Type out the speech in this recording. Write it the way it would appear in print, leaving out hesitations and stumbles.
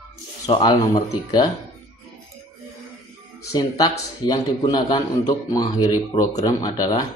Soal nomor 3. Sintaks yang digunakan untuk mengakhiri program adalah.